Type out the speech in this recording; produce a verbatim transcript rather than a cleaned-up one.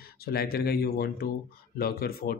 So like that guys, you want to lock your photo.